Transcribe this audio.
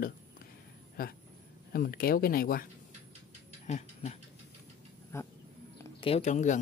Được. Rồi mình kéo cái này qua ha, nè. Đó. Kéo cho nó gần.